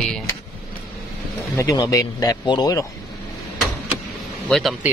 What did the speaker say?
Nói chung là bền đẹp vô đối rồi. Với tầm tiền.